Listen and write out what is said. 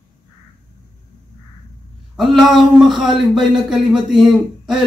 अल्लाहुम्मा खालिफ बैन कलिमतिहिम, ऐ।